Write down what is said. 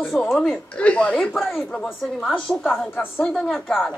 Eu sou homem. Agora, ir pra aí, pra você me machucar, arrancar sangue da minha cara.